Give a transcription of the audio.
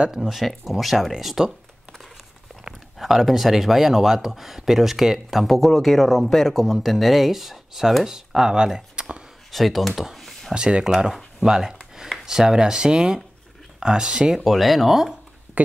No sé cómo se abre esto. Ahora pensaréis, vaya novato, pero es que tampoco lo quiero romper, como entenderéis, ¿sabes? Ah, vale, soy tonto, así de claro. Vale, se abre así, así, olé, ¿no?